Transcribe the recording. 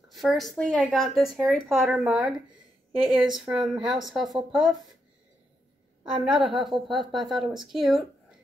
Firstly, I got this Harry Potter mug. It is from House Hufflepuff. I'm not a Hufflepuff, but I thought it was cute.